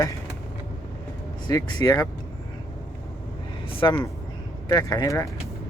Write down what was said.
สวิตช์เสียครับ ซ่อมแก้ไขให้แล้ว